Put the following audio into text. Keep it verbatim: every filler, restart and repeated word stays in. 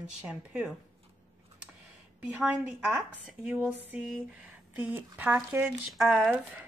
Shampoo. Behind the axe, you will see the package of